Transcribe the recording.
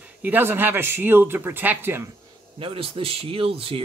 He doesn't have a shield to protect him. Notice the shields here.